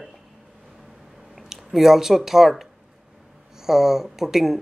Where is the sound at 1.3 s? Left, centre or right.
Centre.